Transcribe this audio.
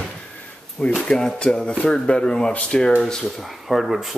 We've got the third bedroom upstairs with a hardwood floor.